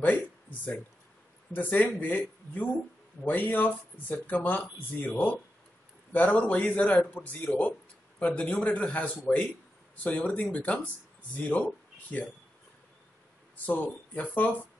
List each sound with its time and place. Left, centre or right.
0.0 s speech: left
13.7 s speech: left